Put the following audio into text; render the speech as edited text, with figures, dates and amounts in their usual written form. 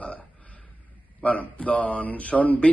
Bueno, doncs són 20.